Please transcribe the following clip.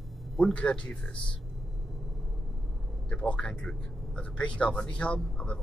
Unkreativ ist, der braucht kein Glück. Also Pech darf er nicht haben, aber er